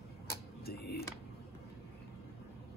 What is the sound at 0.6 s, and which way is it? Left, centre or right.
Speech, left.